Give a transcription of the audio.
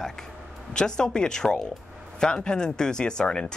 Just don't be a troll. Fountain pen enthusiasts are an